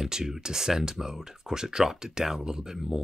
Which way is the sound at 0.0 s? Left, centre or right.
Centre.